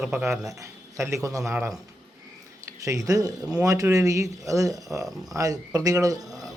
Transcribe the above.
ചെറുപ്പക്കാരനെ തല്ലിക്കൊന്ന നാടാണ്. പക്ഷേ ഇത് മൂവാറ്റുപുഴയിൽ ആ പ്രതികൾ.